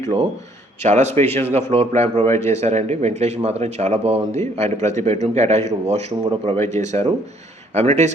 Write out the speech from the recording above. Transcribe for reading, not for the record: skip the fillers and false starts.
లో చాలా స్పేషియస్గా floor plan provide చేశారండి. వెంటిలేషన్ మాత్రం చాలా బాగుంది. అండ్ ప్రతి బెడ్రూమ్కి అటాచ్డ్ వాష్రూమ్ కూడా ప్రొవైడ్ చేశారు. అమ్యూనిటీస్.